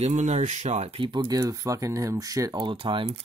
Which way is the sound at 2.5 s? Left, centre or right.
Right.